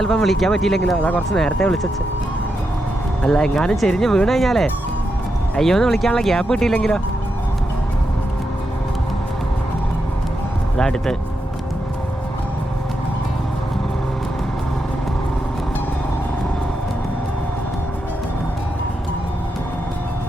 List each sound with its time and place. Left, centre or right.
0.0 s speech: centre
0.9 s speech: left
1.5 s speech: left
3.2 s speech: centre
10.8 s speech: centre